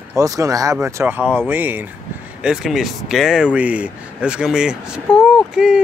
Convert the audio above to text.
What's gonna happen to Halloween? It's gonna be scary. It's gonna be spooky.